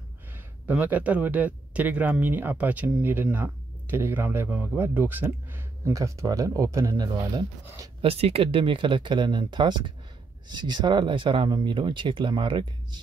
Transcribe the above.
በመቀጠል ወደ ቴሌግራም mini app ኣችን እንሄድና ቴሌግራም ላይ በመግባት Dogs ን እንከፍተዋለን፣ open እንለዋለን። እስቲ ቅድም የከለከለንን task ይሰራል አይሰራም የሚለውን check ለማድረግ።